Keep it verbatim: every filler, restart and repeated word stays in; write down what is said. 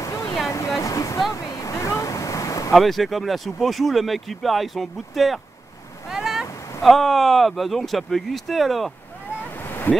Il y a un nuage qui se forme et de l'eau. Ah mais c'est comme la soupe aux choux, le mec qui part avec son bout de terre. Voilà. Ah bah donc ça peut exister alors. Voilà.